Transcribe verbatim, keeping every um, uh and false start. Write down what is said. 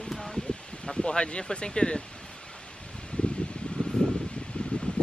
A porradinha foi sem querer.